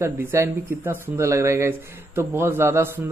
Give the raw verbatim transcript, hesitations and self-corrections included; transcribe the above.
Design भी कितना सुंदर लग रहा है गाइस, तो बहुत ज्यादा सुंदर।